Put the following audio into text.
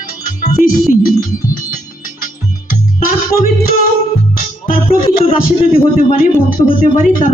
সৃষ্টি। তার পবিত্র, তার প্রকৃত দাসী যদি হতে পারি, ভক্ত হতে পারি, তার।